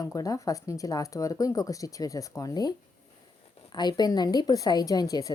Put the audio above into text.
కూడా ఫస్ట్ నుంచి లాస్ట్ వరకు ఇంకొక స్టిచ్ వేసేసుకోండి. అయిపోయిందండి. ఇప్పుడు సైడ్ జాయిన్ చేసేద్దాం.